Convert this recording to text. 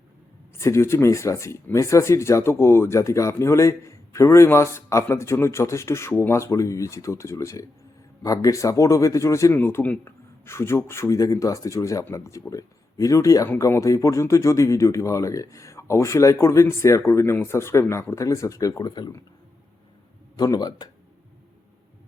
সেটি হচ্ছে মেষ রাশি। মেষ রাশির জাতক ও জাতিকা আপনি হলে ফেব্রুয়ারি মাস আপনাদের জন্য যথেষ্ট শুভ মাস বলে বিবেচিত হতে চলেছে। ভাগ্যের সাপোর্টও পেতে চলেছেন, নতুন সুযোগ সুবিধা কিন্তু আসতে চলেছে আপনাদের জীবনে। ভিডিওটি এখনকার মতো এই পর্যন্ত। যদি ভিডিওটি ভালো লাগে অবশ্যই লাইক করবেন, শেয়ার করবেন এবং সাবস্ক্রাইব না করে থাকলে সাবস্ক্রাইব করে ফেলুন। ধন্যবাদ।